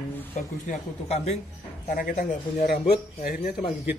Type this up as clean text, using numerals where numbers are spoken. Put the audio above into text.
Bagusnya kutu kambing karena kita nggak punya rambut, akhirnya cuma gigit.